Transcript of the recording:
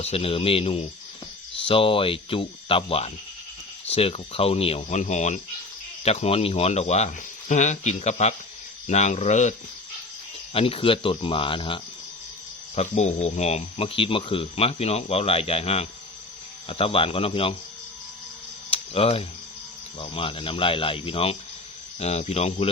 เสนอเมนู ซอยจุ๊ตับหวาน เสิร์ฟกับข้าวเหนียวฮ้อนๆ จักฮ้อนมีฮ้อนดอกว่า กินกับผักนางเลิศ อันนี้เครือตดหมานะฮะ ผักโบหัวหอม มะขีดมะเขือ มาพี่น้อง เว้าหลายยายห่าง เอาตับหวานก่อนเนาะพี่น้อง เอ้ย เว้ามาแล้วน้ำลายไหลพี่น้อง พี่น้องผู้